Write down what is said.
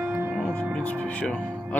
Ну, в принципе, все.